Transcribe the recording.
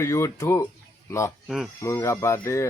YouTube မုၢ်ဂၤဘၣ်ဒ့